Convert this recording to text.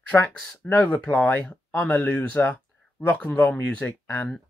Tracks No Reply, I'm a Loser, Rock and Roll Music and